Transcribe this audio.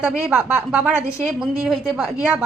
তবে বাবার আদেশে মন্দির হইতে গিয়া।